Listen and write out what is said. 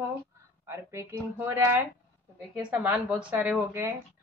और पैकिंग हो रहा है। तो देखिए सामान बहुत सारे हो गए।